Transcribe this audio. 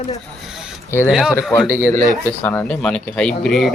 ఏదైనా సరే క్వాలిటీ గేదెలే ఇప్పిస్తానండి. మనకి హైబ్రిడ్.